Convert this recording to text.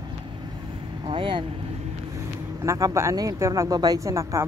O, ayan. Ano yun, pero nagbabike siya, naka.